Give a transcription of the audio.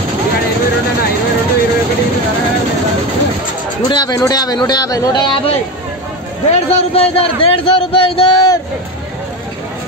150, 150, 150, 150, 150, 150, 150 रुपये इधर, 150 रुपये इधर।